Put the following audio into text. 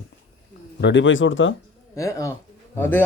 Ready പൈസ കൊടുത്താ? ആ, അത്.